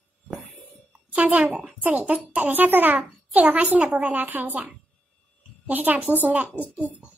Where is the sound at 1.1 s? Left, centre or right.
Right.